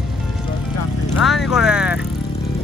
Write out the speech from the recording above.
何これ。